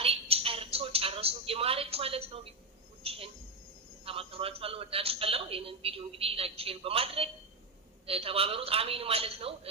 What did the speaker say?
ጨርሶ ጨርሶ ይማርክ ማለት ነው። ቤተሰቦችህን በጣም አከብራችኋለሁ፣ ወዳችኋለሁ። ይህንን ቪዲዮ እንግዲህ like፣ share በማድረግ ተባበሩት። አሜን ማለት ነው።